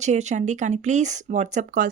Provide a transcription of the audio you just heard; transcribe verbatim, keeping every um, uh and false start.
చేయొచ్చండి, కానీ please WhatsApp call.